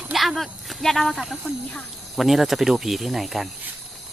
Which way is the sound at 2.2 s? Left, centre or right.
Centre.